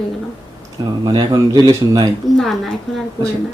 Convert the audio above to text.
গেলাম। মানে এখন রিলেশন নাই? না না, এখন আর করি না।